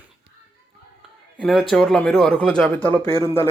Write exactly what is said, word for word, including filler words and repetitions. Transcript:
ఈ నెల చివరిలో మీరు అర్హుల జాబితాలో పేరుందా?